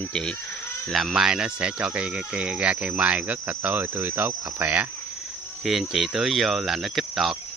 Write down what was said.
Anh chị là mai nó sẽ cho cây ra cây mai rất là tươi tốt và khỏe. Khi anh chị tưới vô là nó kích đọt.